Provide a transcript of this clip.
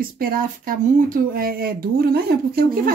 Esperar ficar muito duro, né? Porque o que vai